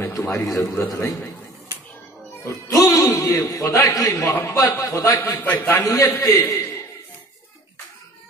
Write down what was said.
तुम्हारी जरूरत नहीं। और तुम ये खुदा की मोहब्बत, खुदा की वहदानियत के।